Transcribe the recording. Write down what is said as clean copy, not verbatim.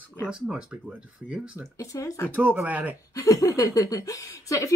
Well, that's a nice big word for you, isn't it? It is. We talk about it. So if you